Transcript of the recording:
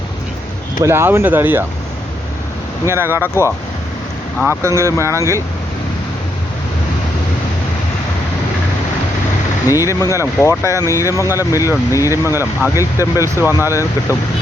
പ്ലാവിന്റെ തടിയാണ്, ഇങ്ങനെ കിടക്കുക. ആർക്കെങ്കിലും വേണമെങ്കിൽ നീലിമംഗലം, കോട്ടയം നീലിമംഗലം മില്ലുണ്ട്. നീലിമംഗലം അഖിൽ ടെമ്പിൾസ് വന്നാൽ കിട്ടും.